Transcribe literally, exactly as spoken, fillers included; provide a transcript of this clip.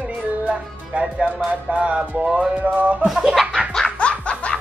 Alhamdulillah kacamata bolong.